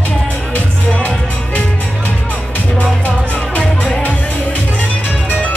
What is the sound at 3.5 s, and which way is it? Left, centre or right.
Music, left.